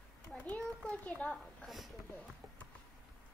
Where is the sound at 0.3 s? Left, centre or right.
Centre.